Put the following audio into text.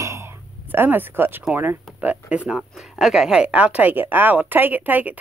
It's almost a clutch corner, but it's not. Okay, hey, I'll take it. I will take it, take it,